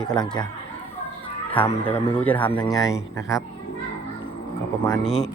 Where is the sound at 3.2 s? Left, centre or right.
Centre.